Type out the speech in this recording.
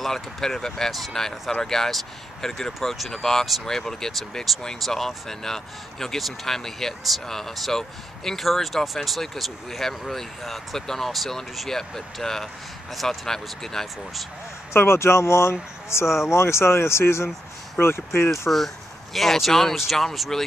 A lot of competitive at bats tonight. I thought our guys had a good approach in the box and were able to get some big swings off and get some timely hits. So encouraged offensively because we haven't really clicked on all cylinders yet, but I thought tonight was a good night for us. Talk about John Long. It's longest outing of the season. Really competed for. Yeah, John was really